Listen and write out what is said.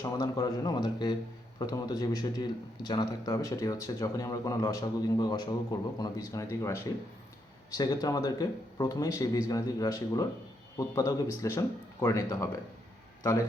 সমাধান করার জন্য আমাদেরকে প্রথমত যে বিষয়টি জানা থাকতে হবে সেটি হচ্ছে, যখনই আমরা কোনো লসাগু কিংবা গসাগু করব কোনো বীজগাণিতিক রাশির, সেক্ষেত্রে আমাদেরকে প্রথমেই সেই বীজগাণিতিক রাশিগুলোর উৎপাদক বিশ্লেষণ করে নিতে হবে। তাহলে।